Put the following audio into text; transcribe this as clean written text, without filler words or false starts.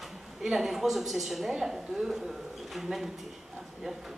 Et la névrose obsessionnelle de l'humanité. C'est-à-dire que